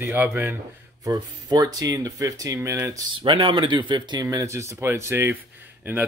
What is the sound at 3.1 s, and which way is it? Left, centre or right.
Speech, right.